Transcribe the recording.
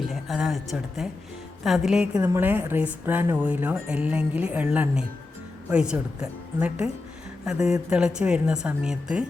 അതാ വെച്ചെടുത്തത്. അതിലേക്ക് നമ്മൾ റൈസ് ബ്രാൻ ഓയിലോ അല്ലെങ്കിൽ എള്ളെണ്ണയോ ഒഴിച്ച് കൊടുക്കുക. എന്നിട്ട് അത് തിളച്ച് വരുന്ന സമയത്ത്.